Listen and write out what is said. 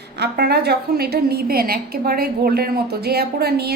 আপনারা যখন এটা নিবেন একেবারে গোল্ডের মতো। যে আপুরা নিয়ে